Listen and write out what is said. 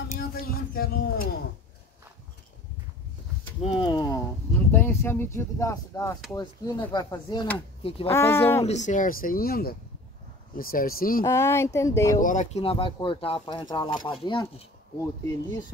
Ainda, que é no... Não tem esse a medida das coisas aqui, né? Que vai fazer, né? Que vai fazer um alicerce ainda. Alicercinho. Ah, entendeu. Agora aqui nós vai cortar para entrar lá para dentro. O teliço.